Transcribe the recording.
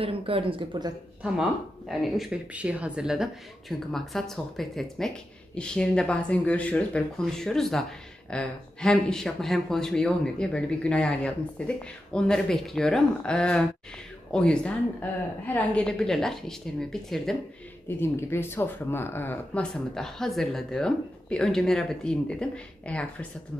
Gördüğünüz gibi burada tamam. Yani 3-5 bir şey hazırladım. Çünkü maksat sohbet etmek. İş yerinde bazen görüşüyoruz, böyle konuşuyoruz da hem iş yapma hem konuşma iyi olmuyor diye böyle bir gün ayarlayalım istedik. Onları bekliyorum. O yüzden her an gelebilirler. İşlerimi bitirdim. Dediğim gibi soframı, masamı da hazırladım. Bir önce merhaba diyeyim dedim. Eğer fırsatımız